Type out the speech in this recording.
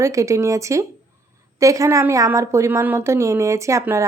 কেটে নিয়েছি। তো এখানে আমি আমার পরিমাণ মতো নিয়ে নিয়েছি, আপনারা।